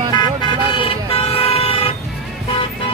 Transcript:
Road block हो गया है।